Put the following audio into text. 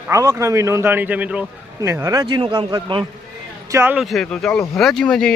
આવક નવી નોંધાણી છે મિત્રો, અને હરાજીનું કામકાજ પણ ચાલુ છે. તો ચાલો હરાજીમાં જઈએ.